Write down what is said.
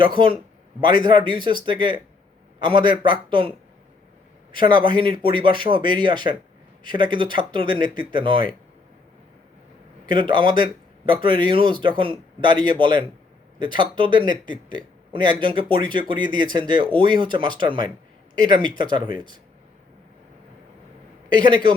যখন বারিধারা ডিওএইচএস থেকে আমাদের প্রাক্তন সেনাবাহিনীর পরিবারসহ বেরিয়ে আসেন, সেটা কিন্তু ছাত্রদের নেতৃত্বে নয়। কিন্তু আমাদের ডক্টর ইউনূস যখন দাঁড়িয়ে বলেন যে ছাত্রদের নেতৃত্বে, উনি একজনকে পরিচয় করিয়ে দিয়েছেন যে ওই হচ্ছে মাস্টার মাইন্ড, এটা মিথ্যাচার হয়েছে। এইখানে কেউ